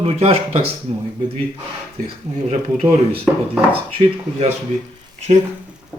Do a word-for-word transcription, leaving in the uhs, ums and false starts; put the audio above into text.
Тяжко так, ну, якби дві тих. Ну, я вже повторююся, от дивіться, чітко, я собі чик.